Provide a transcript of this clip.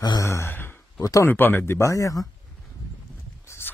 Autant ne pas mettre des barrières. Hein. Ce